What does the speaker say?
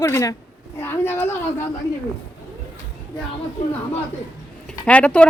করবি না। আমি না গেলে আমার গান লাগিয়ে যাবে। আমার। হ্যাঁ, এটা তোর।